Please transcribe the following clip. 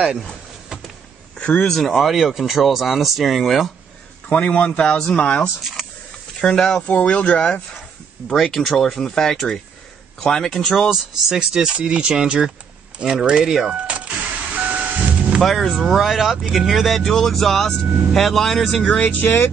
Cruise and audio controls on the steering wheel. 21,000 miles. Turn dial four-wheel drive. Brake controller from the factory. Climate controls, 6-disc CD changer, and radio. Fires right up. You can hear that dual exhaust. Headliner's in great shape.